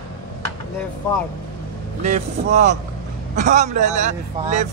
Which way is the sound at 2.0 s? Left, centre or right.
Right.